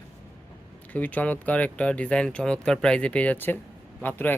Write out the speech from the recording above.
খুবই চমৎকার একটা ডিজাইন, চমৎকার প্রাইসে পেয়ে যাচ্ছেন মাত্র।